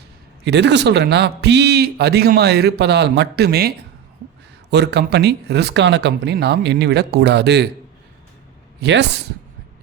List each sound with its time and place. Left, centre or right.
0.4 s a man's voice: right
8.8 s a man's voice: right